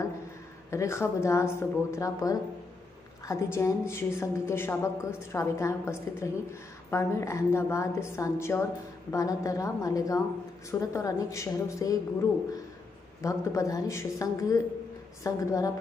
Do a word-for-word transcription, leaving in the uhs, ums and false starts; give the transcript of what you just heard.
रिखबदास बोथरा पर आदि जैन श्री संघ के श्रावक श्राविकाएं उपस्थित रहीं। बाड़मेर, अहमदाबाद, सांचौर, बालातरा, मालेगांव, सूरत और अनेक शहरों से गुरु भक्त पधारे। श्री संघ संघ द्वारा।